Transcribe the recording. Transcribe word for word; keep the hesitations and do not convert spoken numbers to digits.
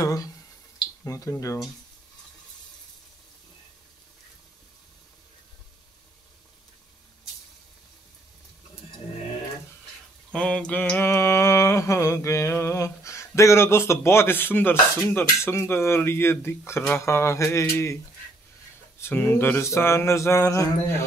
हो गया हो गया। देख रहे हो दोस्तों, बहुत ही सुंदर सुंदर सुंदर ये दिख रहा है, सुंदर सा नजारा।